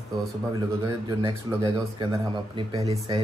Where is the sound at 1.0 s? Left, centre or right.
Centre.